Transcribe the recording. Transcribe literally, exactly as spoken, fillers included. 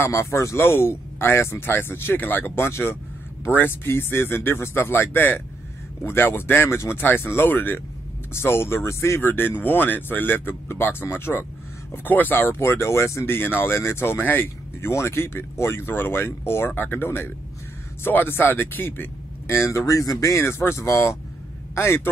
My first load, I had some Tyson chicken, like a bunch of breast pieces and different stuff like that that was damaged when Tyson loaded it. So the receiver didn't want it, so they left the, the box on my truck. Of course, I reported to O S and D and all that, and they told me, hey, if you want to keep it, or you can throw it away, or I can donate it. So I decided to keep it. And the reason being is, first of all, I ain't throwing